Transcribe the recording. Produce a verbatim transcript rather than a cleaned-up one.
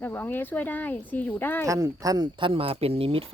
แต่บอกงี้ช่วยได้ชีอยู่ได้ ท่านท่านท่านมาเป็นนิมิต